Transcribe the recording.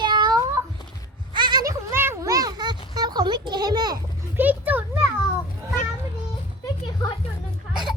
ยว อ่ะอันนี้ของแม่ของแม่ฮะให้ของไม่กี่ให้แม่พี่จุดไม่ออกตามไม่ดีพี่กี่ขอจุดหนึ่งครั้ง